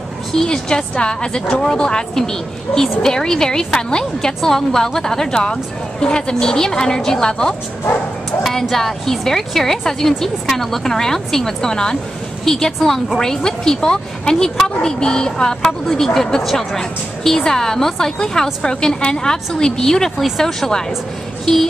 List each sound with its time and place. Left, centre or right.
0.3 s a woman's voice: centre